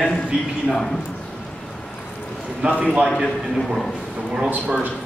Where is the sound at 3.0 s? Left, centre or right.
Centre.